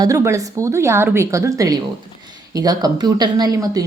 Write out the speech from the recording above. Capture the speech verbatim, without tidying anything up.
ಬಳಸ್ಬೋದು, ಯಾರು ಬೇಕಾದರೂ ತಿಳಿಬೋದು. ಈಗ ಕಂಪ್ಯೂಟರ್ನಲ್ಲಿ ಮತ್ತು.